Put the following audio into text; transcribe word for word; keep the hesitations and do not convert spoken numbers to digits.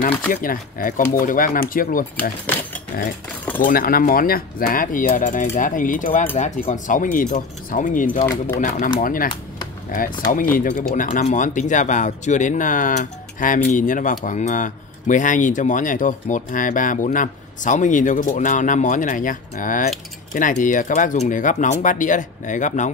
năm chiếc như này. Đấy, combo cho bác năm chiếc luôn. Đây. Đấy. Bộ nạo năm món nhá. Giá thì đợt này giá thanh lý cho bác giá chỉ còn sáu mươi nghìn thôi. sáu mươi nghìn cho một cái bộ nạo năm món như này. Đấy, sáu mươi nghìn cho cái bộ nạo năm món, tính ra vào chưa đến hai mươi nghìn nhá, nó vào khoảng mười hai nghìn cho món này thôi. một, hai, ba, bốn, năm. sáu mươi nghìn cho cái bộ nạo năm món như này nhá. Đấy. Cái này thì các bác dùng để gắp nóng bát đĩa đây. Đấy, gắp nóng.